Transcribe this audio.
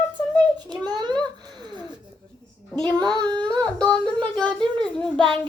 Hayatımda hiç limonlu dondurma gördünüz mü? Ben